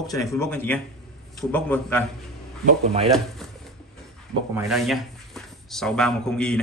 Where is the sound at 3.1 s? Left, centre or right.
Centre.